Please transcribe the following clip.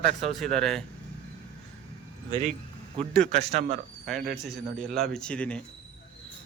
ಸೌಸಿದ್ದಾರೆ. Very good customer. 500 cc ನೋಡಿ, ಎಲ್ಲ ಬಿಚ್ಚಿದ್ದೀನಿ.